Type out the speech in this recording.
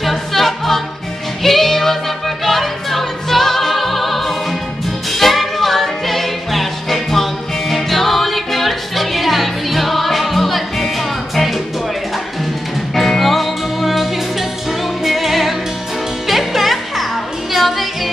Just a punk. He was a forgotten so-and-so. Then one day, Flash the punk. Don't he go to show you never know. Let the song sing for ya. All the world used to screw him. Big Gram Pow, now they